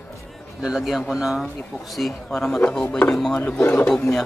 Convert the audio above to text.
Lalagyan ko ng epoxy para matahuban yung mga lubog-lubog niya.